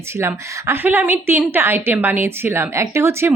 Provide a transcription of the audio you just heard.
ছিলাম। আসলে আমি তিনটা আইটেম বানিয়েছিলাম। একটা হচ্ছে